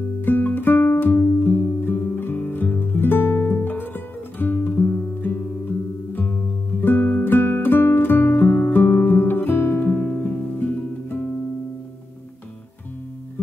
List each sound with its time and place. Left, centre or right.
0.2 s music: left
10.0 s music: left